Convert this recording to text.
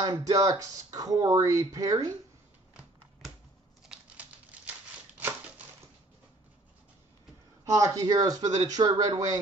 Ducks, Corey Perry. Hockey Heroes for the Detroit Red Wings,